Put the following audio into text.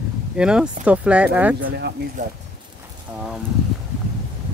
You know, stuff like that. What usually happens is that.